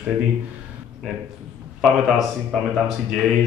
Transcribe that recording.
Vtedy, ne, pamätám si dej.